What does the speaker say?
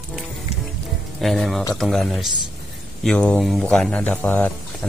Ayan yung mga katungganers. Yung bukana dapat.